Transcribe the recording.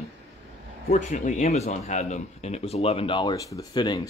Fortunately, Amazon had them, and it was $11 for the fitting.